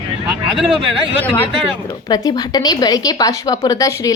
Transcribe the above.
ಅದನ್ನು ಬೇಡ, ಇವತ್ತು ನಿರ್ಧಾರ. ಎಂದರು. ಪ್ರತಿಭಟನೆ ಬೆಳಗ್ಗೆ ಪಾಶ್ವಾಪುರದ ಶ್ರೀ.